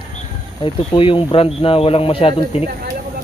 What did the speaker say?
Ito po yung brand na walang masyadong tinik.